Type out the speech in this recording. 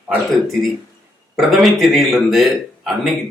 அடுத்தது திதி. பிரதமை திதியிலிருந்து அன்னைக்கு.